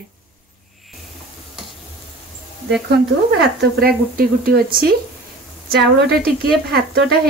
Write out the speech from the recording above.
ଦେଖନ୍ତୁ, ଭାତ ପୁରା ଗୁଟି ଗୁଟି ଅଛି। ଚାଉଳଟା ଟିକେ ଭାତଟା।